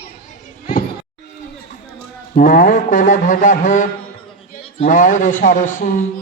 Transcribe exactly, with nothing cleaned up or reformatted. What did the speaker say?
নয় কোনো ভেদাভেদ, নয় রেষারেষি।